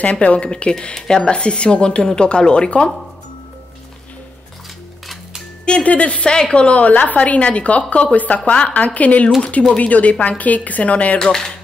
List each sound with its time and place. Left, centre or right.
0.0 s speech: left
5.9 s a woman's voice: left
6.3 s a woman's voice: centre
6.6 s a woman's voice: left